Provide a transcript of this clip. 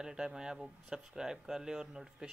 पहले टाइम आया वो सब्सक्राइब कर ले और नोटिफिकेशन।